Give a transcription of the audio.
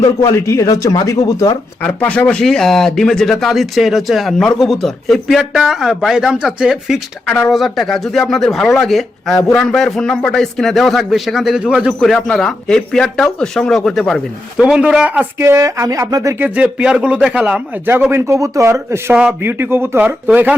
Quality, এটা হচ্ছে মাদি কবুতর। আর পাশাপাশি ডিমে যেটা তা দিচ্ছে এটা হচ্ছে নর কবুতর। এই পেয়ারটা ভাই দাম চাচ্ছে ফিক্সড 18,000 টাকা। যদি আপনাদের ভালো লাগে, বুরহান ভাইয়ের ফোন নাম্বারটা স্ক্রিনে দেওয়া থাকবে, সেখান থেকে যোগাযোগ করে আপনারা এই পেয়ারটাও সংগ্রহ করতে পারবেন। তো বন্ধুরা, আজকে আমি আপনাদেরকে যে পেয়ারগুলো দেখালাম, জ্যাকোবিন কবুতর সহ বিউটি কবুতর, তো এখান